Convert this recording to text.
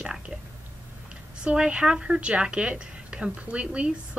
Jacket. So I have her jacket completely.